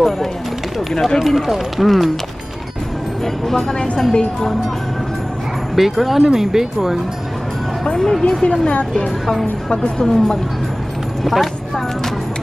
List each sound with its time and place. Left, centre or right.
0.7 s speech: centre
3.4 s speech: centre
5.8 s speech: centre
7.8 s speech: centre
9.2 s speech: centre
9.7 s speech: centre
11.2 s a sound: centre